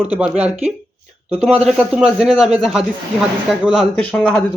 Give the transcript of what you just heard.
করতে পারবে আর কি। তো তোমাদের তোমরা জেনে যাবে যে হাদিস কি, হাদিস কাকে বলে, হাদিসের সংজ্ঞা, হাদিস।